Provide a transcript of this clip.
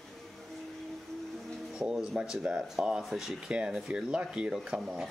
Pull as much of that off as you can. If you're lucky, it'll come off.